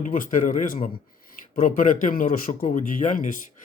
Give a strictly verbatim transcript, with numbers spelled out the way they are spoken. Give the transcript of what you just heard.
З тероризмом, про оперативно-розшукову діяльність.